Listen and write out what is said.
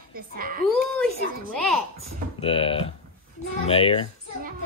This hat. Ooh, she's wet. The mayor.